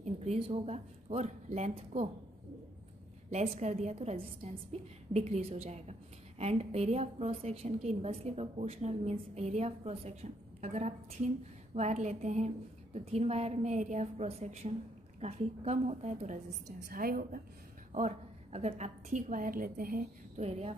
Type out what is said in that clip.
Increase होगा और length को लेस कर दिया तो रेजिस्टेंस भी डिक्रीज हो जाएगा। And area of cross section के inversely proportional means area of cross section, अगर आप थिन वायर लेते हैं तो थिन वायर में area of cross section काफ़ी कम होता है तो रेजिस्टेंस हाई होगा, और अगर आप थिक वायर लेते हैं तो एरिया।